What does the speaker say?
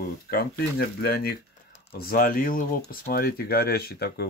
Вот контейнер для них. Залил его, посмотрите, горячей такой.